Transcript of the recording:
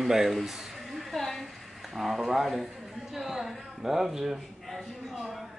Bailey's. Okay. Alrighty. Enjoy. Love you. Love you more.